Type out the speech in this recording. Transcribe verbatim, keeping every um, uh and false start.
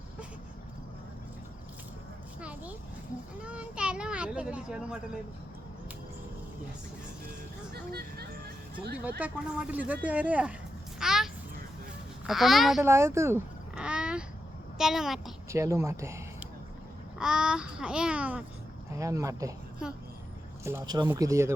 મારી અને હું ચાલો માટે. લઈ લે જલ્દી, ચેલું માટે લઈ લે. યસ, જલ્દી બતા, કોના માટે લીધા તે? અરે, આ આ કોના માટે લાવ્યો તું? આ ચાલો માટે. ચેલું માટે. આ એના માટે. અયાન માટે. ચલો ચલો, મૂકી દઈએ તો.